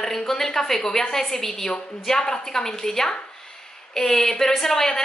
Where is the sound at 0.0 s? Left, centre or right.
Centre.